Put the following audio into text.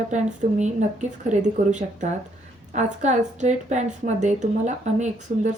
Pants तुम्ही नक्कीच खरेदी करू शकतात. आजकाल स्ट्रेट पॅन्ट्समध्ये तुम्हाला अनेक सुंदर.